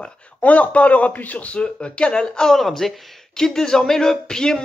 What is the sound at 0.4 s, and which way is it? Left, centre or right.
A man's voice, left.